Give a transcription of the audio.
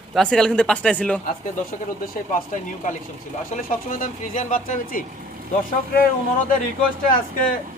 তো আজকে কাল কিন্তু 5টায় ছিল। আজকে দর্শকের উদ্দেশ্যে এই 5টায় নিউ কালেকশন ছিল। আসলে সবসময় তো আমি ফ্রিজিয়ান বাচ্চা বেচি, দর্শকের অনুরোধে রিকোয়েস্টে আজকে।